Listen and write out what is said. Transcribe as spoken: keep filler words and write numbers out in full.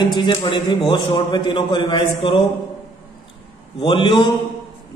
तीन चीजें पढ़ी थी, बहुत शॉर्ट में तीनों को रिवाइज करो। वॉल्यूम।